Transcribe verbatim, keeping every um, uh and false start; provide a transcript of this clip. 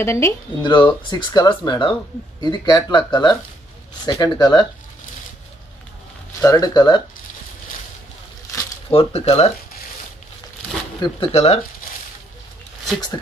కదండి. ఇందులో six colours madam. ఇది catalogue colour, second colour, third colour, fourth colour, fifth colour, sixth.